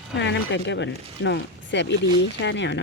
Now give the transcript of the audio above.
มานำกันกับน้องแซ่บอีหลี Channel เนาะ